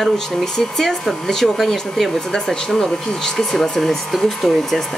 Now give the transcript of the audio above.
Собственноручно месить тесто, для чего, конечно, требуется достаточно много физической силы, особенно если это густое тесто.